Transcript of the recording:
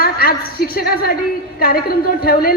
आज शिक्षकासाठी कार्यक्रम जो ठेवलेला.